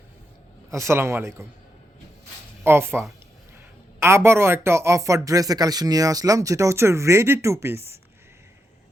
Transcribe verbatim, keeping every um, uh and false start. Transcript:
আসসালামু আলাইকুম। অফার, আবারও একটা অফার ড্রেসের কালেকশন নিয়ে আসলাম, যেটা হচ্ছে ready to piece.